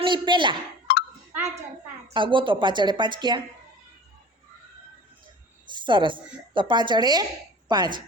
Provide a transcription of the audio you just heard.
ની પહેલા. 5 5. આ ગોતો, પાછળે પાંચ ક્યાં? સરસ, તો પાછળે પાંચ.